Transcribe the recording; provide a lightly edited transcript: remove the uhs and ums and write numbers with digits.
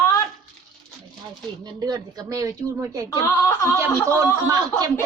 ไม่ใช่สิ เงินเดือนสิ กับแม่ไปจูนมาแจก เจ็มโกน ขมะเจ็มโ